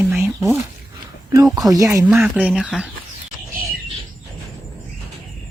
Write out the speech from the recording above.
ไหมโอ้ ลูกเขาใหญ่มากเลยนะคะ